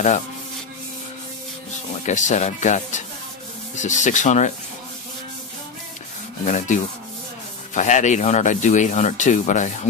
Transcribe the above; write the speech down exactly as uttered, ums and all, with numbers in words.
Up. So like I said, I've got, this is six hundred. I'm gonna do, if I had eight hundred, I'd do eight hundred too, but I, I'm